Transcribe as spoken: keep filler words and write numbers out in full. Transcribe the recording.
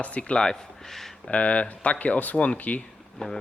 Plastic Life. E, takie osłonki, nie wiem.